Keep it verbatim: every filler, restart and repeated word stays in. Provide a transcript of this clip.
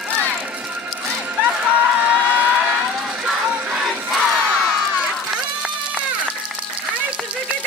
はい、続けて。